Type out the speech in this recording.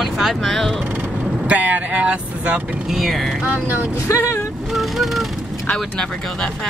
25 mile. Badass is up in here. No. I would never go that fast.